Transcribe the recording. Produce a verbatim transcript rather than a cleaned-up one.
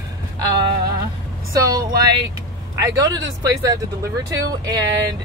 Uh, so like, I go to this place I have to deliver to, and